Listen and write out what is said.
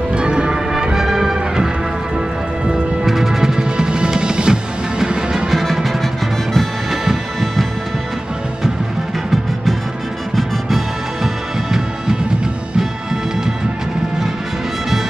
(no speech)